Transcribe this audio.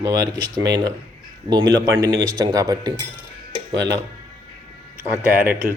అమ్మవారికి ఇష్టమైన భూమిలో పండినవి ఇష్టం కాబట్టి ఇవాళ ఆ క్యారెట్లు.